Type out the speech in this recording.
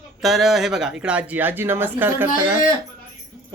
तर हे बघा इकडं आजी, आजी नमस्कार करता का?